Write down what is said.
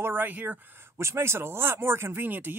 Right here, which makes it a lot more convenient to